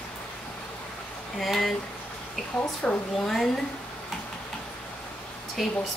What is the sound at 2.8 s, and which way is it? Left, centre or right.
Speech, centre.